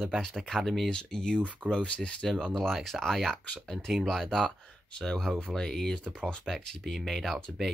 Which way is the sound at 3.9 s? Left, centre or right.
Centre.